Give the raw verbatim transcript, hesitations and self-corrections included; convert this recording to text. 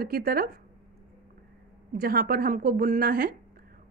की तरफ जहाँ पर हमको बुनना है।